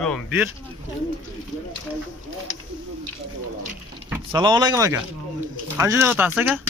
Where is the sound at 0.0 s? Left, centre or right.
Centre.